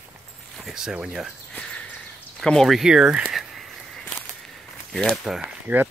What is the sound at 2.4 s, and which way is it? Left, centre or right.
Speech, centre.